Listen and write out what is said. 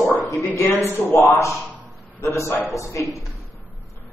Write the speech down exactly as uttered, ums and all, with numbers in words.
He begins to wash the disciples' feet.